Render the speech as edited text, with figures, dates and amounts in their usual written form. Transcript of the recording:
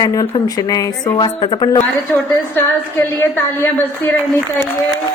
Annual function आहे, so आस्थाचा पण हमारे छोटे स्टार्स के लिए तालियां बजती रहनी चाहिए.